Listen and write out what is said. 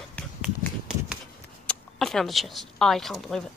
I found the chest. I can't believe it.